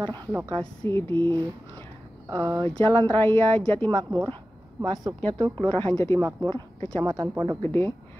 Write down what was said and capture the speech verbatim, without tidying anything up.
Lokasi di uh, Jalan Raya Jatimakmur, masuknya tuh Kelurahan Jatimakmur, Kecamatan Pondok Gede.